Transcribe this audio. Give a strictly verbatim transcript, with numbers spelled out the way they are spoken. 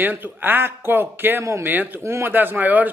A qualquer momento, uma das maiores